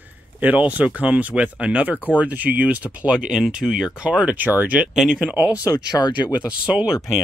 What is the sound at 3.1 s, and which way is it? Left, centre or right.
Speech, centre.